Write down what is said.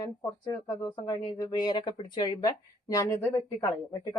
ഞാൻ കുറച്ച് ദിവസം കഴിഞ്ഞ് ഇത് വേരൊക്കെ പിടിച്ചു കഴിയുമ്പോൾ ഞാനിത് വെട്ടിക്കളയും.